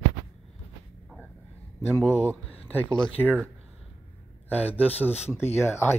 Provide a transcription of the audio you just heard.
Then we'll take a look here. This is the